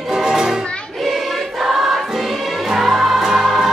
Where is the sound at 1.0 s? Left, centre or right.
Centre.